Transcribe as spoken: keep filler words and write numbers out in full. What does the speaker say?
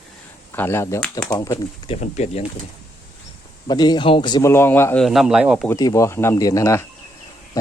ขาดแล้วเดี๋ยวเจ้าของเพิ่นเดี๋ยวเพิ่นเปลี่ยนเลี้ยงตัวนี้ บัดนี้เฮาก็สิมาลองว่าเออน้ำไหลออกปกติบ่น้ำเด่นนะนะ